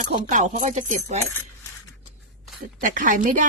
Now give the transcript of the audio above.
ของเก่าเขาก็จะเก็บไว้ แต่ขายไม่ได้